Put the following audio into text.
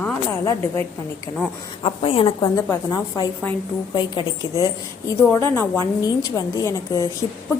4ஆல் divide பண்ணிக்கணும். அப்போ எனக்கு வந்து பார்த்தோன்னா 5.25 கிடைக்குது. இதோட நான் 1 இன்ச் வந்து எனக்கு ஹிப்பு.